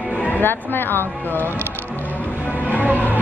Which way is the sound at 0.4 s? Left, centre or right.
Left.